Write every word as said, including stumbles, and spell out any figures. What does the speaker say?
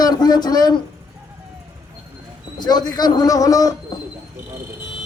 দিয়েছিলেন, সে অধিকারগুলো হলো।